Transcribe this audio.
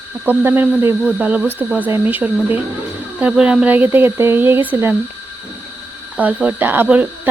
কম দামের মধ্যে বহুত ভালো বস্তু পাওয়া যায় মিশোর মধ্যে। তারপরে আমরা গেতে গেতে ইয়ে গেছিলাম অল্পটা আবার।